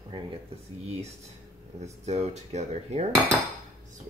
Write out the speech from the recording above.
We're going to get this yeast and this dough together here.